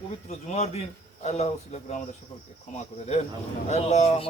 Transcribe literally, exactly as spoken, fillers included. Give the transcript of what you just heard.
পবিত্র জুমার দিন আল্লাহ ওসিলা করে আমাদের সকলকে ক্ষমা করে দেন আল্লাহ।